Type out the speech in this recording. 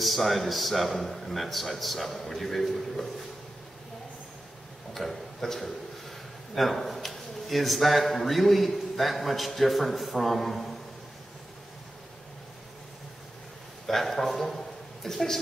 Side is 7 and that side's 7. Would you be able to do it? Yes. Okay, that's good. Now, is that really that much different from that problem? It's basically